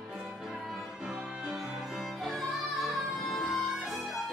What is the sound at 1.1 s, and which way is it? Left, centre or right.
Music, centre.